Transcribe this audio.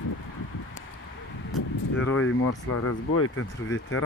Eroii morți la război, pentru veterani.